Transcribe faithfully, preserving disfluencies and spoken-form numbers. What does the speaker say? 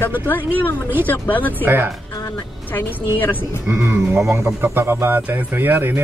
Kebetulan ini emang menunya cocok banget sih Oh, iya. buat uh, Chinese New Year sih. Mm-mm, ngomong tentang about Chinese New Year, ini.